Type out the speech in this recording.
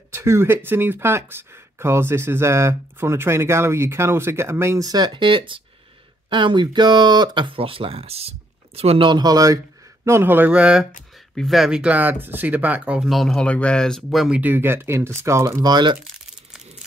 Two hits in these packs, because this is from the Trainer Gallery. You can also get a main set hit. And we've got a Froslass. So a non-holo rare. Be very glad to see the back of non-holo rares when we do get into Scarlet and Violet.